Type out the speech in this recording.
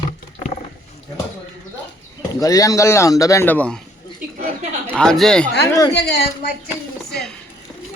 गल्ल्यान गल्ला, डब्यान डबा आजे.